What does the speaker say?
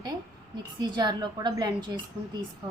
అంటే మిక్సీ జార్లో కూడా బ్లెండ్ చేసుకుని తీసుకో.